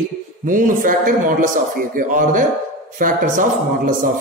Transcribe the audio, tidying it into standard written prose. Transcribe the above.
மூணு factor modulus of ஏக்கு are the factors of modulus of.